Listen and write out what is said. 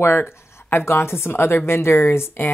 Work. I've gone to some other vendors.